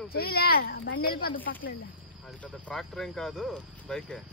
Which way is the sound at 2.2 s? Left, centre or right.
Centre.